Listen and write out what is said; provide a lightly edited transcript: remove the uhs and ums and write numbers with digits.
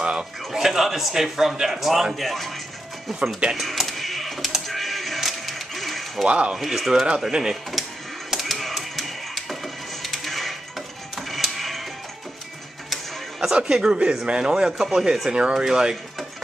Wow. You cannot escape from debt. Wrong debt. From debt. Wow, he just threw that out there, didn't he? That's how Kid Groove is, man. Only a couple hits and you're already like...